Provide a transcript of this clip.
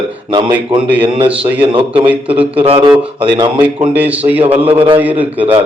நம்மை கொண்டு என்ன செய்ய நோக்கம் வைத்திருக்கிறாரோ அதை நம்மை கொண்டே செய்ய வல்லவராயிருக்கிறார்.